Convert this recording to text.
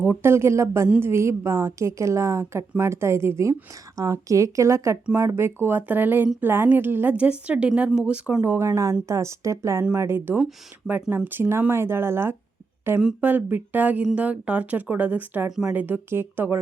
ಹೋಟೆಲ್ಗೆಲ್ಲ ಬಂದ್ವಿ, ಕೇಕೆಲ್ಲ ಕಟ್ ಮಾಡ್ತಾ ಇದ್ದೀವಿ. ಕೇಕೆಲ್ಲ ಕಟ್ ಮಾಡಬೇಕು ಆ ಥರ ಎಲ್ಲ ಏನು ಪ್ಲ್ಯಾನ್ ಇರಲಿಲ್ಲ, ಜಸ್ಟ್ ಡಿನ್ನರ್ ಮುಗಿಸ್ಕೊಂಡು ಹೋಗೋಣ ಅಂತ ಅಷ್ಟೇ ಪ್ಲ್ಯಾನ್ ಮಾಡಿದ್ದು. ಬಟ್ ನಮ್ಮ ಚಿನ್ನಮ್ಮ ಇದ್ದಾಳಲ್ಲ, ಟೆಂಪಲ್ ಬಿಟ್ಟಾಗಿಂದ ಟಾರ್ಚರ್ ಕೊಡೋದಕ್ಕೆ ಸ್ಟಾರ್ಟ್ ಮಾಡಿದ್ದು, ಕೇಕ್.